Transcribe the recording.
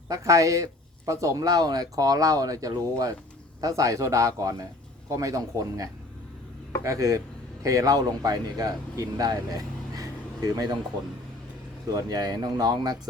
ถ้าใครผสมเหล้าเนี่ยคอเหล้าเนี่ยจะรู้ว่า ถ้าใส่โซดาก่อนเนี่ยก็ไม่ต้องคนไง ก็คือเทเหล้าลงไปนี่ก็กินได้เลย คือไม่ต้องคน ส่วนใหญ่น้องๆนัก